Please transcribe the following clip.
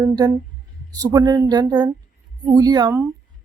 Superintendent William.